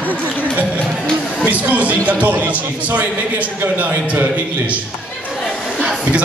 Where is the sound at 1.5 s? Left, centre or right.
Right.